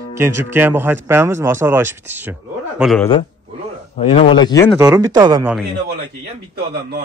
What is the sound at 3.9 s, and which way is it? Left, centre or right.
Speech, centre.